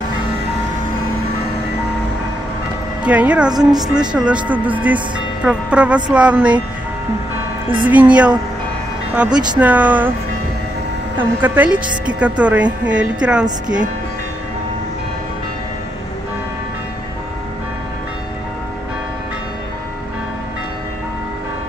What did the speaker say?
Я ни разу не слышала, чтобы здесь православный звенел. Обычно там католический, который, лютеранский.